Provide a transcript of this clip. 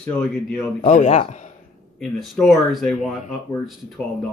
Still a good deal because Oh, yeah. In the stores they want upwards to $12.